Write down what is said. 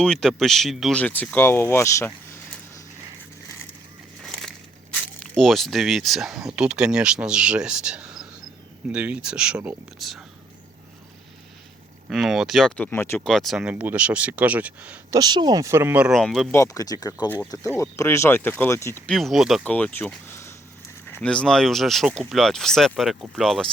Пишіть, дуже цікаво ваше. Ось, дивіться. Отут, звісно, жесть. Дивіться, що робиться. Ну, от як тут матюкатися не будеш, а всі кажуть: "Та що вам, фермерам, ви бабки тільки колотите". От приїжджайте, колотіть, півгода колотю. Не знаю вже, що куплять, все перекуплялося.